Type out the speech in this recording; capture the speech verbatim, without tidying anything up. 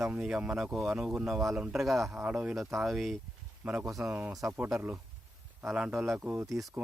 ఇక మనకు అనుగున్న వాళ్ళు ఉంటారు కదా, అడవిలో తాగి మన కోసం సపోర్టర్లు, అలాంటి వాళ్ళకు తీసుకు.